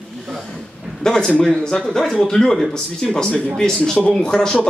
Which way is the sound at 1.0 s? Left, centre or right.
Centre.